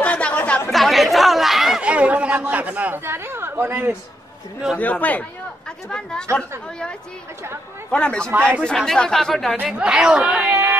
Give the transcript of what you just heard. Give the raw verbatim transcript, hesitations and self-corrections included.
Tak keco lah. Eh, tak kenal. Kon wis. Yo pe. Ayo, akeh pandang. Oh ya wis, Ci. Aja aku wis. Kon ambek Sinta iku sing tak kondane. Ayo.